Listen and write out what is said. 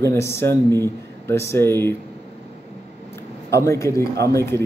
Gonna send me, let's say, I'll make it.